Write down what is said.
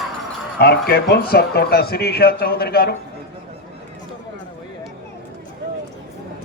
RK bulls Attota Sirisha Chowdary గారు.